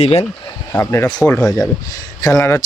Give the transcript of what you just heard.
দিবেন, আপনি এটা ফোল্ড হয়ে যাবে। খেলনাটা।